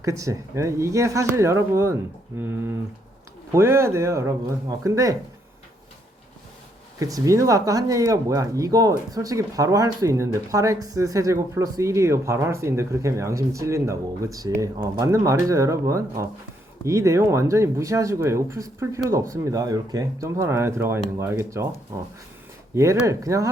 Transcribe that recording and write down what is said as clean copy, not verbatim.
그치. 이게 사실 여러분, 보여야 돼요, 여러분. 근데, 그치. 민우가 아까 한 얘기가 뭐야? 이거 솔직히 바로 할 수 있는데, 8x 세제곱 플러스 1이에요. 바로 할 수 있는데, 그렇게 하면 양심 찔린다고. 그치. 맞는 말이죠, 여러분. 이 내용 완전히 무시하시고요. 이거 풀 필요도 없습니다. 이렇게 점선 안에 들어가 있는 거 알겠죠? 얘를 그냥.